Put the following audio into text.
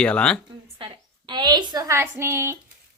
ఎలా? సరే. ఏయ్ సుహాసిని.